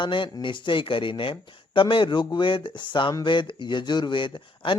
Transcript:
નિશ્ચય કરીને તમે ઋગ્વેદ, સામવેદ, યજુર્વેદ અને